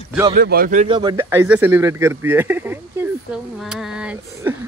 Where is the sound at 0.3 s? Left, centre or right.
Right.